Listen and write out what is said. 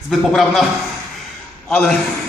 Zbyt poprawna, ale.